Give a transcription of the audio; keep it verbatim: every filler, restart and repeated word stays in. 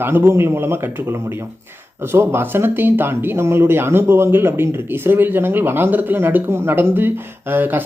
அனுபவங்கள் மூலமாக கற்றுக்கொள்ள முடியும். ஸோ வசனத்தையும் தாண்டி நம்மளுடைய அனுபவங்கள் அப்படின்னு இருக்கு. இஸ்ரவேல் ஜனங்கள் வனாந்திரத்தில் நடக்கும் நடந்து.